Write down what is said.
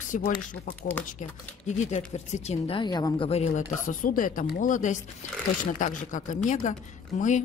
Всего лишь в упаковочке. Дигидрокверцетин, да, я вам говорила, это сосуды, это молодость, точно так же, как омега. Мы